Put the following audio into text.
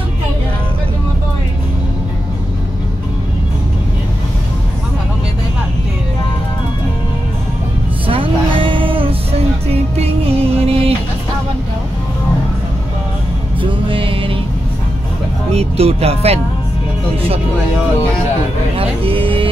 Sanes sing dipingini. Duweni Mido Daven. Resort.